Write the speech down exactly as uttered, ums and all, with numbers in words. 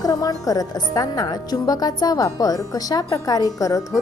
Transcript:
क्रमण करत असताना चुंबकाचा वापर कशा प्रकारे करत होते?